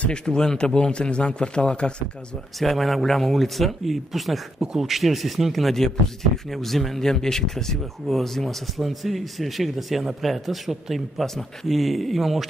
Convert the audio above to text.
Срещу военната болница, не знам квартала как се казва. Сега има една голяма улица и пуснах около 40 снимки на диапозитиви в него. Зимен ден беше красива, хубава зима със слънце и си реших да си я направя, защото тъй ми пасна. И имам още